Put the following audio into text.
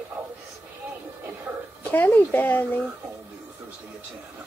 All this pain and hurt. Kelly Belly. All new Thursday at 10.